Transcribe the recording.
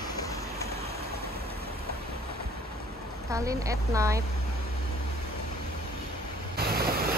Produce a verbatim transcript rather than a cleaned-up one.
Tallinn at night.